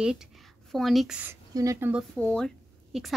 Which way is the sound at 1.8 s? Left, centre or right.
Right.